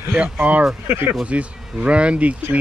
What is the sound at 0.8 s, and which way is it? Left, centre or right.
Speech, right.